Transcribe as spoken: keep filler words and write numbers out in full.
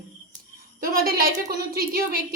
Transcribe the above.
তোমাদের লাইফে কোনো তৃতীয় ব্যক্তি।